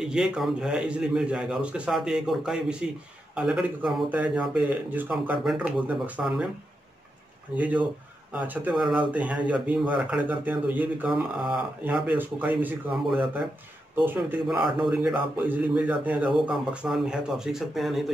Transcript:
ये काम जो है इजीली मिल जाएगा। और उसके साथ एक और काई बीसी लकड़ी का काम होता है जहाँ पे, जिसको हम कारपेंटर बोलते हैं पाकिस्तान में, ये जो छतें वगैरह डालते हैं या बीम वगैरह खड़े करते हैं, तो ये भी काम यहाँ पे उसको काई बीसी का काम बोला जाता है। तो उसमें भी तकरीबन 8-9 रिंगेट आपको इजीली मिल जाते हैं। अगर वो काम पाकिस्तान में है तो आप सीख सकते हैं, नहीं तो।